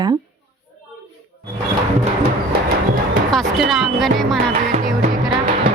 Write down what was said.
First రాగానే మన దేవుడి దగ్గర.